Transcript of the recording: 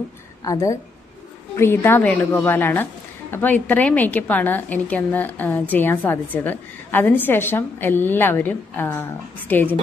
അത് പ്രീത വേണുഗോപാലാണ്. അപ്പോൾ ഇത്രയും മേക്കപ്പാണ് എനിക്കന്ന് ചെയ്യാൻ സാധിച്ചത്. അതിനുശേഷം എല്ലാവരും സ്റ്റേജിന്റെ